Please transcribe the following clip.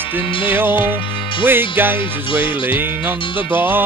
In the hall, we gaze as we lean on the bar.